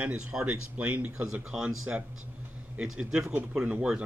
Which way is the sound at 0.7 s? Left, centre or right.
Right.